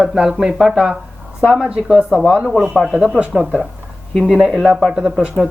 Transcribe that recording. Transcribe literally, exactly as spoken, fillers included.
ಇಪ್ಪತ್ನಾಲ್ಕನೇ ಪಾಠ ಸಾಮಾಜಿಕ ಸವಾಲುಗಳು ಪಾಠದ ಪ್ರಶ್ನೋತ್ತರ. ಹಿಂದಿನ ಎಲ್ಲ ಪಾಠದ ಪ್ರಶ್ನೋತ್ತರ.